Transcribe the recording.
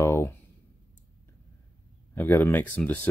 So I've got to make some decisions.